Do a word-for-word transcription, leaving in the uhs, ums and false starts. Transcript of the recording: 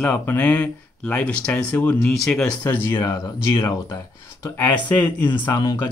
अपने life style से वो नीचे का स्तर जी रहा था जी रहा होता है। तो ऐसे इंसानों का।